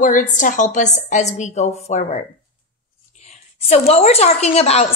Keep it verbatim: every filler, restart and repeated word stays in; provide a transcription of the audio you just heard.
Words to help us as we go forward. So what we're talking about